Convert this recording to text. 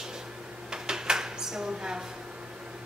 So we'll have